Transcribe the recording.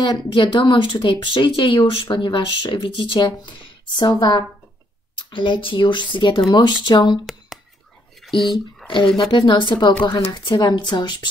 Wiadomość tutaj przyjdzie już, ponieważ widzicie, sowa leci już z wiadomością i na pewno osoba ukochana chce Wam coś.